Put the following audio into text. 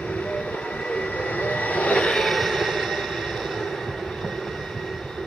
(no speech)